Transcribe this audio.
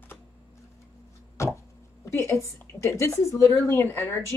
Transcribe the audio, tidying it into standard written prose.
This is literally an energy.